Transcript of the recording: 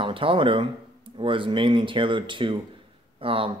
Automata was mainly tailored to